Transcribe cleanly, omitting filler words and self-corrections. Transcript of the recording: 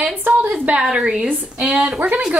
I installed his batteries, and we're gonna go